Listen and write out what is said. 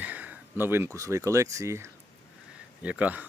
Новинку своєї колекції, яка